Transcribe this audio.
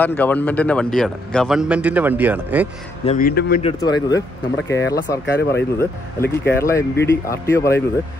ഗവൺമെൻറ്റിൻ്റെ വണ്ടിയാണ്, ഗവൺമെൻറ്റിൻ്റെ വണ്ടിയാണ്. ഞാൻ വീണ്ടും വീണ്ടും എടുത്ത് പറയുന്നത്, നമ്മുടെ കേരള സർക്കാർ പറയുന്നത് അല്ലെങ്കിൽ കേരള MVD RTO പറയുന്നത്.